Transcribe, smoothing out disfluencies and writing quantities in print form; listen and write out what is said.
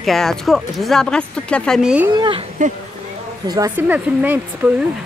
En tout cas, je vous embrasse toute la famille. Je vais essayer de me filmer un petit peu.